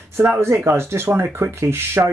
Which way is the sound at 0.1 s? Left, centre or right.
Right.